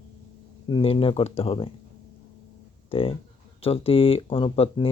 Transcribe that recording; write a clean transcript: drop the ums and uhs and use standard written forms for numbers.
নির্ণয় করতে হবে। তে চলতি অনুপাত।